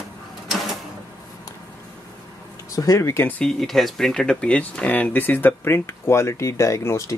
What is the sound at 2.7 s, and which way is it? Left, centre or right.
Speech, left.